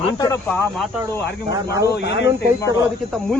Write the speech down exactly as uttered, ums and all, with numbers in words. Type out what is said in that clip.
ಮಾತಾಡಪ್ಪ, ಮಾತಾಡು, ಆರ್ಗ್ಯುಮೆಂಟ್ ಮಾಡು. ಏನ್ ಹೇಳ್ತಿ ಕಾನೂನು ಕೈ ಇದ್ ಮಾಡು. ತಗೊಳ್ಳೋದಕ್ಕಿಂತ ಮುಂಚೆ.